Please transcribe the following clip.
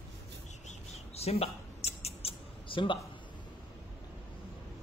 Simba. Simba.